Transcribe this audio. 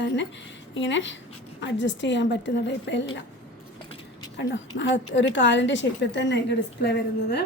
തന്നെ ഇങ്ങനെ അഡ്ജസ്റ്റ് ചെയ്യാൻ പറ്റുന്ന ടൈപ്പ് എല്ലാം കണ്ടോ. ഒരു കാലിന്റെ ഷേപ്പിൽ തന്നെ അതിന്റെ ഡിസ്പ്ലേ വരുന്നത്.